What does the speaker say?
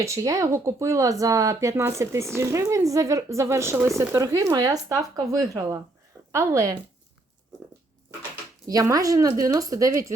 Я його купила за 15 тисяч гривень, завершилися торги, моя ставка виграла. Але я майже на 99.